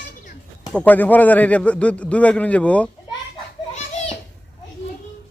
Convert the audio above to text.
কয়দিন পরে যারা দুইবার কিনে যাবো।